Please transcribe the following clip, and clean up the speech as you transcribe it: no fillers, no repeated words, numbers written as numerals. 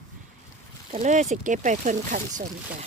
ก็เลยสิเก็บไปเพิ่นคั้นส้มจ้ะ